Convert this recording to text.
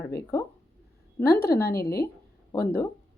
ಮಾಡಬೇಕು. ನಂತರ ನಾನಿಲ್ಲಿ ಒಂದು